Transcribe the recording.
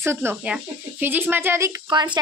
सुत्नु। या फिजिक्समा चाहिँ अलिक।